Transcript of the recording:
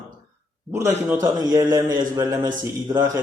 Buradaki notanın yerlerini ezberlemesi, idrak.